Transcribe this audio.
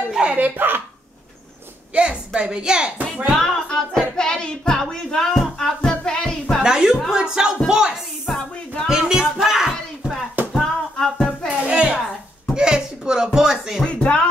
Patty pie. Yes, baby, yes. We gone out the patty pie. We gone out the patty pie. Now you put your voice in this pie. Gone out the patty pie. Yes, she put her voice in it. We gone.